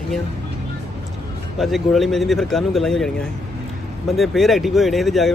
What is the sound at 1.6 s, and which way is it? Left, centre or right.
Speech, centre.